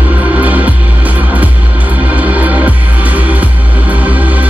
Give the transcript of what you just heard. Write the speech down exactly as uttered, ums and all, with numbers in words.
(no speech)